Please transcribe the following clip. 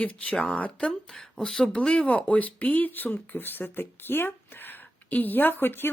Дівчат, особливо ось підсумки, все таке. І я хотіла.